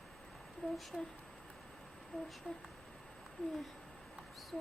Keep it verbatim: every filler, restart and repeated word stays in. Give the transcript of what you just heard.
Proszę. Proszę. Nie.